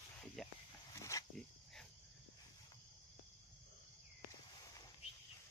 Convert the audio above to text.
Ya.